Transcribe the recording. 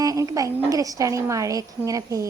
എനിക്ക് ഭയങ്കര ഇഷ്ടമാണ് ഈ മഴയൊക്കെ ഇങ്ങനെ.